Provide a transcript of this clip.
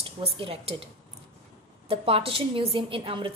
Was erected. The Partition Museum in Amritsar.